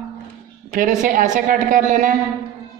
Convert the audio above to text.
फिर इसे ऐसे कट कर लेना है।